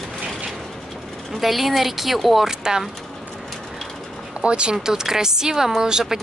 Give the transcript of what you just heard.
Долина реки Орта. Очень тут красиво. Мы уже